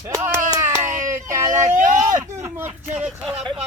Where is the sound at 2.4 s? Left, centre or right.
Right.